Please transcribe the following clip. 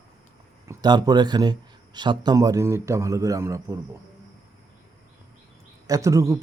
তারপর এখানে 7 নম্বর ইউনিটটা ভালো করে আমরা পড়ব। এতটুকু।